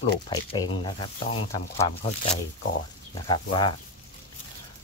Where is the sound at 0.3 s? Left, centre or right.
Centre.